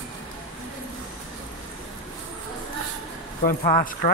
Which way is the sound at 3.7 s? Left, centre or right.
Left.